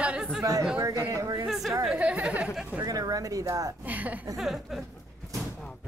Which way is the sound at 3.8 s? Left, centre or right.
Right.